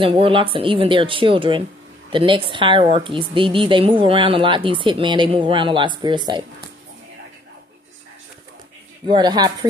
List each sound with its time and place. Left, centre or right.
0.0 s a woman's voice: right
9.0 s a woman's voice: centre